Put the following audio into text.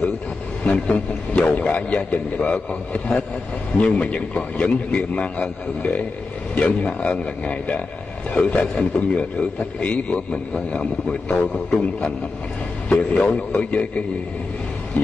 Thử thách nên cũng dầu cả gia đình vợ con chết hết, nhưng mà vẫn kia mang ơn Thượng Đế, vẫn mang ơn là Ngài đã thử thách anh, cũng như là thử thách ý của mình, coi là một người tôi có trung thành tuyệt đối đối với cái.